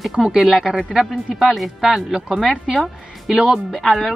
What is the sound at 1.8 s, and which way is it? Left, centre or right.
Speech, centre.